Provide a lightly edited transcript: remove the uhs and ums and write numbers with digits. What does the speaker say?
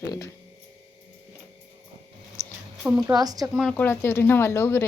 ಒಮ್ಮೆ cross check ಮಾಡ್ಕೊಳತ್ತೀವ್ರಿ ನಾವು ಅಲ್ಲಿ ಹೋಗಿ.